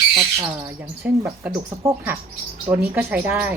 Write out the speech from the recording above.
อย่างเช่นแบบกระดูกสะโพกหักตัวนี้ก็ใช้ได้